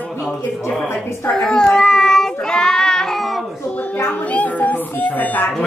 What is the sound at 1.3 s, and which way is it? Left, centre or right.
Child singing, centre.